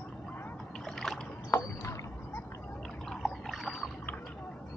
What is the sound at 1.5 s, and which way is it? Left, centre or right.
Rowboat, left.